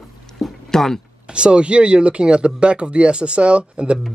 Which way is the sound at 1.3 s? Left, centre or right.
Right.